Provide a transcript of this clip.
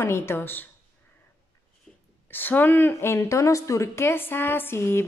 Bonitos. Son en tonos turquesas y